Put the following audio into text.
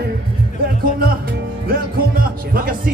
Välkomna, välkomna! Magasin.